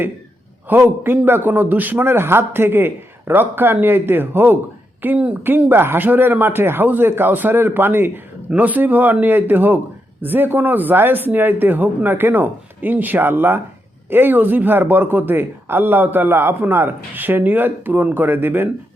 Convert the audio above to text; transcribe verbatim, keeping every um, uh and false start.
হোক, কিংবা কোনো দুশ্মনের হাত থেকে রক্ষা নিয়াইতে হোক, কিংবা হাসরের মাঠে হাউজে কাউসারের পানি নসিব হওয়ার নিয়াইতে হোক, যে কোনো জায়েজ নিয়াইতে হোক না কেন, ইনশাআল্লাহ এই ওজিফার বরকতে আল্লাহ তাআলা আপনার সে নিয়ত পূরণ করে দিবেন।